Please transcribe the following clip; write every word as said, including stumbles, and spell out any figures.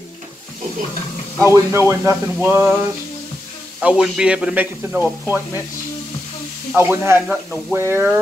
I wouldn't know where nothing was. I wouldn't be able to make it to no appointments. I wouldn't have nothing to wear.